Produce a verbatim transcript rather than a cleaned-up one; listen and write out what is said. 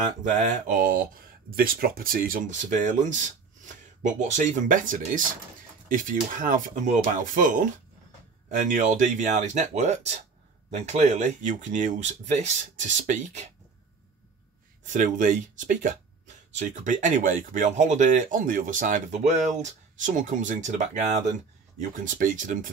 There, or this property is under surveillance. But what's even better is, if you have a mobile phone and your D V R is networked, then clearly you can use this to speak through the speaker. So you could be anywhere, you could be on holiday on the other side of the world, someone comes into the back garden, you can speak to them.